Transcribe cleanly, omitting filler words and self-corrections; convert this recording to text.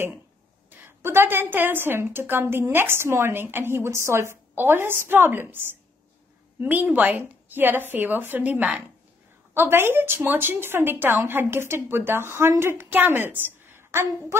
Buddha then tells him to come the next morning and he would solve all his problems. Meanwhile, he had a favor from the man. A very rich merchant from the town had gifted Buddha 100 camels, and